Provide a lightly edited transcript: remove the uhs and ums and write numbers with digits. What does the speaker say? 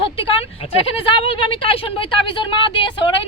সত্যি কান এখানে যা বলবে আমি তাই শুনবো। ওই তাবিজের মা দিয়েছে, ওরাই।